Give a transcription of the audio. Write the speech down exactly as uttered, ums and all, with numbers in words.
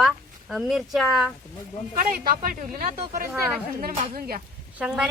मिरच्या. कढई तापायला ठेवली ना, तोपर्यंत आहे ना शेंगदाणे भाजून घ्या. शेंगदाणे.